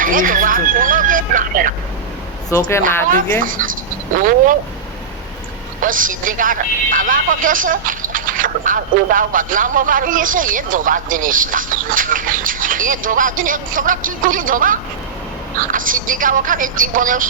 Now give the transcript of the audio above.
এ ধোবার কোনো দিন যাবে না। চোখে না দিকে। ও ও সিদ্দিকার তালাকও গেছে আর ওটাও বদনামও বাড়িয়েছে। এ ধোবার জিনিস না, এ ধোবার জিনিস তোমরা কি করে ধোবা? আর সিদ্দিকা ওখানে জীবনে।